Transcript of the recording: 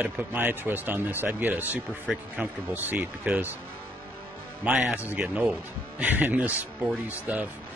To put my twist on this, I'd get a super freaking comfortable seat because my ass is getting old, and this sporty stuff.